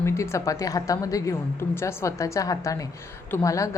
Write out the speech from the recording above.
तुम्ही ती चपाती हातामध्ये घेऊन तुमच्या स्वतःच्या हाताने तुम्हाला.